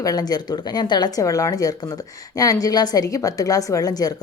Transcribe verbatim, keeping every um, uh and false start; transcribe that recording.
വെള്ളം ചേർത്ത് കൊടുക്കുക. ഞാൻ തിളച്ച വെള്ളമാണ് ചേർക്കുന്നത്. ഞാൻ അഞ്ച് ഗ്ലാസ് അരിക്ക് പത്ത് ഗ്ലാസ് വെള്ളം ചേർക്കുന്നു.